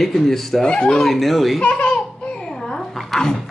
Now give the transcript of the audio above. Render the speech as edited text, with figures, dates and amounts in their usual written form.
Taking your stuff willy-nilly. Yeah.